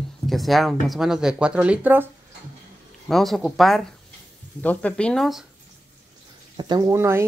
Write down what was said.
Que sea más o menos de 4 litros. Vamos a ocupar 2 pepinos. Ya tengo uno ahí.